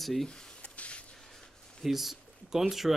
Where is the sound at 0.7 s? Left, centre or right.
Left.